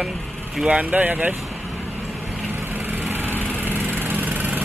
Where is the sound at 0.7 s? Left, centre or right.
Right.